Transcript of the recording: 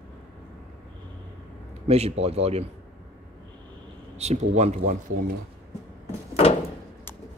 Measured by volume. Simple one-to-one formula.